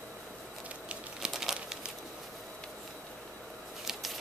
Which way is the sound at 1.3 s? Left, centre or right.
Centre.